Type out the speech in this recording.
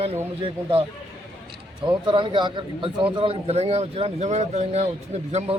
ఒమ్ము చేయకుండా సంవత్సరానికి ఆఖరికి 10 సంవత్సరాలకి తెలంగాణ వచ్చినా నిజమైన తెలంగాణ వచ్చింది డిసెంబర్.